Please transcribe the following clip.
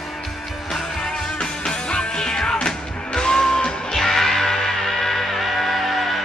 No quiero.